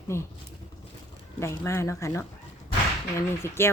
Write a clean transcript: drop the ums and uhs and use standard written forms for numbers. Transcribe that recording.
นี่ ได้มาเนาะค่ะเนาะ อันนี้สิแก้ว